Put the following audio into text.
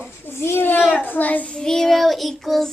0 plus 0 equals